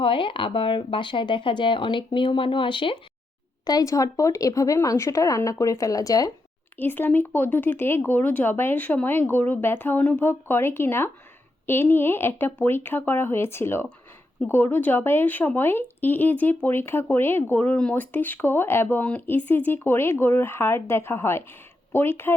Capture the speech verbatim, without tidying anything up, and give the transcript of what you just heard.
হয়, আবার বাসায় দেখা যায় অনেক মেহমানও আসে, তাই ঝটপট এভাবে মাংসটা রান্না করে ফেলা যায়। ইসলামিক পদ্ধতিতে গরু জবাইয়ের সময় গরু ব্যথা অনুভব করে কিনা এ নিয়ে একটা পরীক্ষা করা হয়েছিল। গরু জবাইয়ের সময় ইইজি পরীক্ষা করে গরুর মস্তিষ্ক এবং ইসিজি করে গরুর হার্ট দেখা হয়। পরীক্ষায়।